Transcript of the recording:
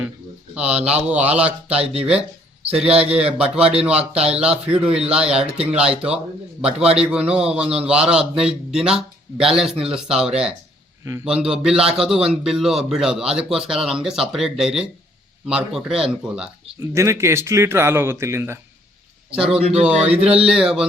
ನಾವು ಹಾಲು ಹಾಕ್ತಾ ಇದ್ದೀವಿ. ಸರಿಯಾಗಿ ಬಟ್ವಾಡಿನೂ ಆಗ್ತಾ ಇಲ್ಲ, ಫೀಡು ಇಲ್ಲ. 2 ತಿಂಗಳಾಯಿತು. ಬಟ್ವಾಡಿಗೂ ಒಂದೊಂದು ವಾರ 15 ದಿನ ಬ್ಯಾಲೆನ್ಸ್ ನಿಲ್ಲಿಸ್ತಾವ್ರೆ. ಒಂದು ಬಿಲ್ ಹಾಕೋದು, ಒಂದು ಬಿಲ್ಲು ಬಿಡೋದು. ಅದಕ್ಕೋಸ್ಕರ ನಮಗೆ ಸಪ್ರೇಟ್ ಡೈರಿ ಮಾಡಿಕೊಟ್ರೆ ಅನುಕೂಲ. ದಿನಕ್ಕೆ ಎಷ್ಟು ಲೀಟ್ರ್ ಹಾಲು ಹೋಗುತ್ತೆ ಇಲ್ಲಿಂದ? ಸರ್, ಒಂದು ಇದರಲ್ಲಿ.